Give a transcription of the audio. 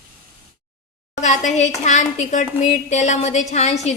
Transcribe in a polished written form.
आता हे छान तिखट मीठ तेलामध्ये छान.